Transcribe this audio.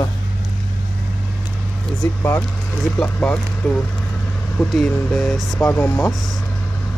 Ziploc bag to put in the sphagnum moss.